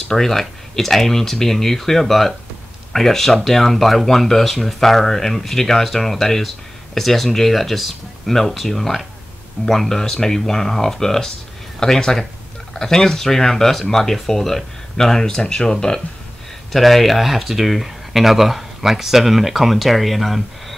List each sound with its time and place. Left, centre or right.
0.1 s speech: centre
16.7 s speech: centre